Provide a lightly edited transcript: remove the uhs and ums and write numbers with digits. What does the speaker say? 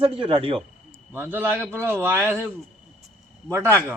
ચડી ગયો ઢાઢિયો. મને તો લાગે પેલો વાયા છે બટાકા.